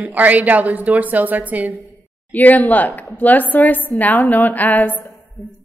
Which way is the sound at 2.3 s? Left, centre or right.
Left.